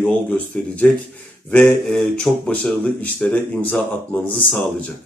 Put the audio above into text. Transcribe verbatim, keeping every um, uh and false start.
Yol gösterecek ve çok başarılı işlere imza atmanızı sağlayacak.